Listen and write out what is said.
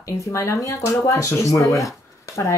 encima de la mía, con lo cual Eso es muy bueno. Para